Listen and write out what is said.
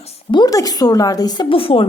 Buradaki sorularda ise bu formülü